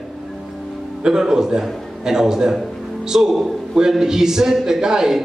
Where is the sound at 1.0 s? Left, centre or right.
Centre.